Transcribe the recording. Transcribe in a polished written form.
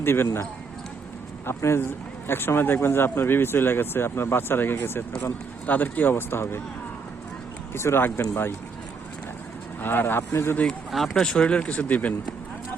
দিবেন না। আপনি এক সময় দেখবেন যে আপনার বিবি চলে গেছে, আপনার বাচ্চা রেখে গেছে, তখন তাদের কি অবস্থা হবে? কিছু রাখবেন ভাই। আর আপনি যদি আপনার শরীরের কিছু দিবেন।